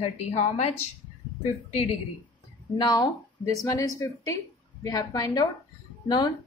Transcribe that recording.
30. How much? 50 degree. Now this one is 50. We have to find out. Now